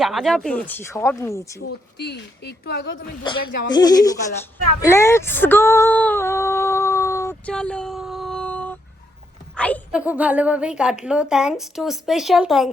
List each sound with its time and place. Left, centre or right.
0.0 s speech: centre
2.0 s speech: left
3.2 s speech: centre
4.8 s female singing: centre
9.6 s a woman's voice: centre